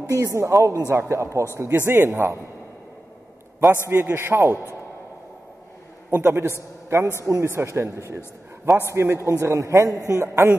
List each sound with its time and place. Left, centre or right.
0.1 s a man's voice: right
3.9 s a man's voice: right
6.0 s a man's voice: right
9.8 s speech: right